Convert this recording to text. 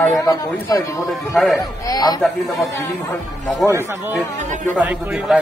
এটা পৰিচয় দিবলৈ বিচাৰে, আন জাতিৰ লগত বিলীন হৈ নগৈ সেই স্বকীয়তাটো যদি সদায়।